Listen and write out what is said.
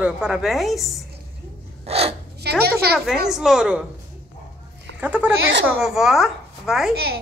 Parabéns? Canta parabéns, louro. Canta parabéns pra vovó. Vai? É.